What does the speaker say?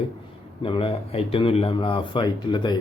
നമ്മളെ ഹൈറ്റൊന്നുമില്ല, നമ്മൾ ഹാഫ് ഹൈറ്റുള്ള തൈ.